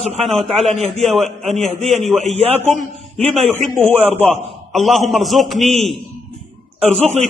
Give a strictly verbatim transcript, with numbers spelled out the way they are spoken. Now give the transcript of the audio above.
سبحانه وتعالى أن يهدي أن يهديني وإياكم لما يحبه ويرضاه. اللهم ارزقني ارزقني.